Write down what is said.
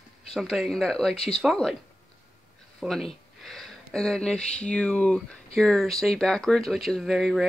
Something that, like, she's falling. Funny. And then if you hear her say backwards, which is very rare.